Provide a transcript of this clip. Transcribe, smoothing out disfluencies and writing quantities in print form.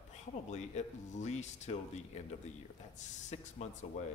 Probably at least till the end of the year. That's 6 months away.